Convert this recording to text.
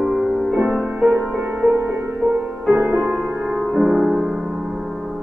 (no speech)